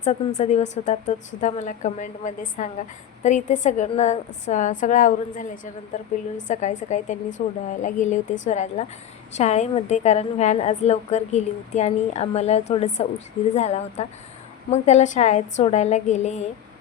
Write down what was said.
तुमचा दिवस होता तो सुद्धा मला कमेंटमध्ये सांगा. तर इथे सगळं आवरून झाल्याच्यानंतर पिल्लू सकाळी सकाळी त्यांनी सोडायला गेले होते स्वराजला शाळेमध्ये, कारण व्हॅन आज लवकर गेली होती आणि आम्हाला थोडासा उशीर झाला होता. मग त्याला शाळेत सोडायला गेले हे.